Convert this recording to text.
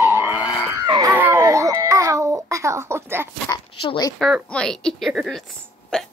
Ow, ow, ow, that actually hurt my ears.